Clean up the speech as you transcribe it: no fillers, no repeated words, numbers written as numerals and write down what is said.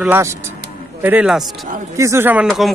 Last, এটাই last, কিছু সামান্য কম।